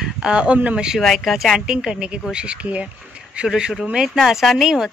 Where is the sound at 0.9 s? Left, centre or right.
Centre.